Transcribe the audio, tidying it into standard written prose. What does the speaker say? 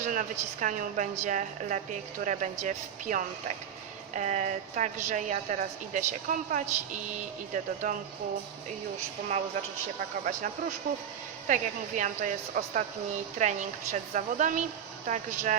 Że na wyciskaniu będzie lepiej, które będzie w piątek. Także ja teraz idę się kąpać i idę do domku już pomału zacząć się pakować na Pruszków. Tak jak mówiłam, to jest ostatni trening przed zawodami, także.